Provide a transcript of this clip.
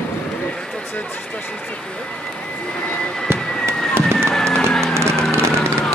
To je C365?